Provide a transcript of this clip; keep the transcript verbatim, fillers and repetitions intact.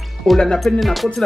Olanda mpe nde nakotela.